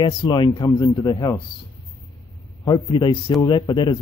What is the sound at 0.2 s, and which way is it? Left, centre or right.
Speech, centre.